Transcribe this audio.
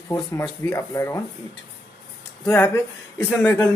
Force must be applied on it. तो यहाँ पे इस न्यूमेरिकल।